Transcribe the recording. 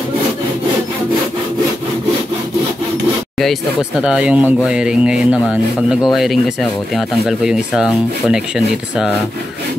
Guys, tapos na tayong mag-wiring. Ngayon naman, pag nag-wiring kasi ako, tinatanggal ko yung isang connection dito sa